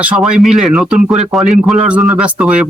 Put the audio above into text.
সবাই মিলে নতুন করে কলিং খোলার জন্য ব্যস্ত হয়ে।